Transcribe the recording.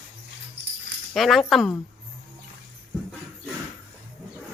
หงายหลังต่ำ